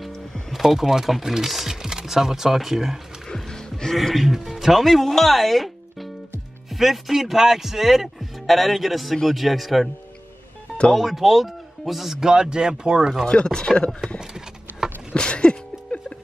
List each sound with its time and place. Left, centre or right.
0.5 s speech: centre
1.7 s speech: centre
3.4 s music: left
3.9 s speech: centre
4.2 s speech: centre
4.8 s speech: centre
6.7 s speech: centre
8.4 s speech: centre
11.0 s speech: centre
12.2 s speech: right
13.3 s speech: left
14.2 s a sound: centre
15.1 s a sound: left